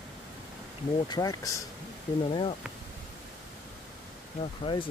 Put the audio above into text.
More tracks in and out. How crazy.